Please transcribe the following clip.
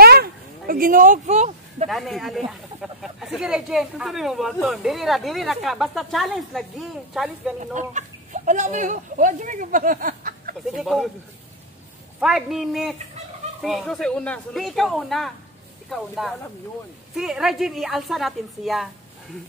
Ah, Ginoo ko. Dani, ali. Ah, sige, Regine. Ito na yung button. Dili ra ka. Basta challenge lagi. Challenge ganino. Wala mo yun. Wala mo ko para. Sige ko. 5 minutes. Sige, ikaw sa una. Sunod. Di ikaw una. Ikaw una. Alam yun. Sige, Regine, ialsa natin siya.